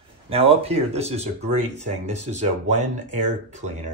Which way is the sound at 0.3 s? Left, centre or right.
Centre.